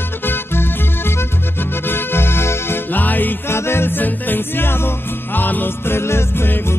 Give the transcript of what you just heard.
La hija del sentenciado a los tres les preguntó.